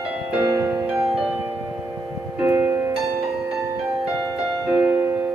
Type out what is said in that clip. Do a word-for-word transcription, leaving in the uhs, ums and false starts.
(no speech)